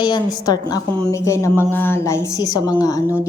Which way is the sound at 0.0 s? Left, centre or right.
Centre.